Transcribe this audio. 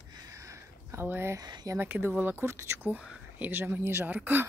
Але я накидувала курточку і вже мені жарко.